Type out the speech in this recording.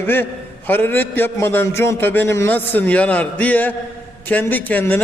Hararet yapmadan conta benim nasıl yanar diye kendi kendine.